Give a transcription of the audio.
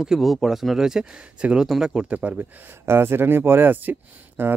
বহু পড়াশোনা রয়েছে, সেগুলোও তোমরা করতে পারবে। সেটা নিয়ে পরে আসছি।